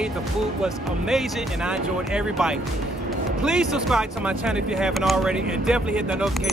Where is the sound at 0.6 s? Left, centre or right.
Centre.